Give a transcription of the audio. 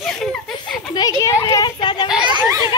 देखिए फ्रेंड्स, आज हम लोग।